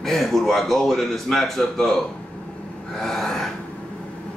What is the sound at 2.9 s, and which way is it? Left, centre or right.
Speech, centre.